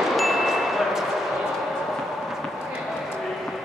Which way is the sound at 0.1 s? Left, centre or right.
Centre.